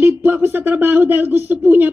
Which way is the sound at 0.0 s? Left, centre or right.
Right.